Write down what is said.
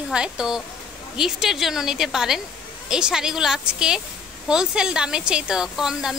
হয়, তো গিফটের জন্য নিতে পারেন। এই শাড়িগুলো আজকে হোলসেল দামের চেয়ে তো কম দামে।